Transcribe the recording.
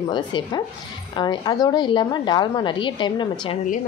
போது சேர்ப்பேன். அதோடு இல்லாமல் டால்மா நிறைய டைம் நம்ம சேனல்லேயே.